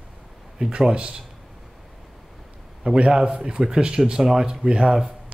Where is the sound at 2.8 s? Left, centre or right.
Right.